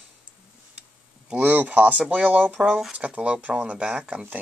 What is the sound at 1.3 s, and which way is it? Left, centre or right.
Speech, right.